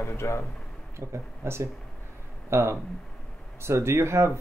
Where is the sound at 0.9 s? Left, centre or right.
Right.